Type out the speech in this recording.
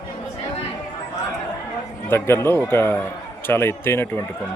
దగ్గరలో ఒక చాలా ఎత్తైనటువంటి కొండ.